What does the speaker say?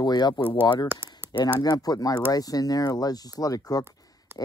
Way up with water, and I'm gonna put my rice in there. Let's just let it cook.